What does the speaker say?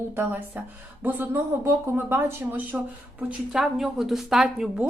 Плуталася. Бо з одного боку ми бачимо, що почуття в нього достатньо.